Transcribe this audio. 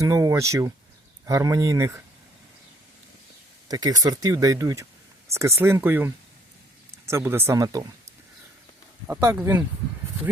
Поціновувачів гармонійних таких сортів, де йдуть з кислинкою, це буде саме то. А так він.